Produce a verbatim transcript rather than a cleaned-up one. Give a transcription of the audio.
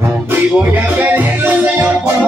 Y voy a pedirle, Señor, por